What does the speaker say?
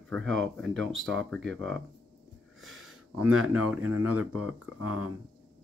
For help and don't stop or give up. On that note, in another book,